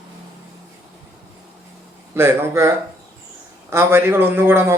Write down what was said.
അല്ലേ? നമുക്ക് ആ വരികൾ ഒന്നുകൂടെ നോക്കാം.